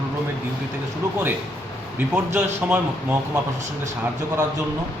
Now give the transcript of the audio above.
রুমের ডিউটি থেকে শুরু করে বিপর্যয়ের সময় মহকুমা প্রশাসনকে সাহায্য করার জন্য।